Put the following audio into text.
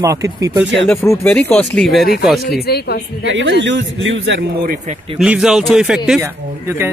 Market people sell the fruit very costly, very costly. It's very costly. Yeah, even leaves are more effective. Leaves are also effective? Yeah. You can.